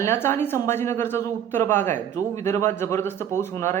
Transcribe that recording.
जालन्याचा आणि संभाजीनगरचा जो उत्तर भाग आहे, जो विदर्भात जबरदस्त पाऊस होणार आहे.